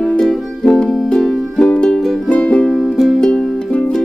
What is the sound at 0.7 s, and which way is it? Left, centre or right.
Music, centre.